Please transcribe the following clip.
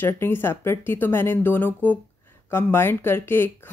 चटनी separate थी, तो मैंने इन दोनों को कंबाइंड करके एक।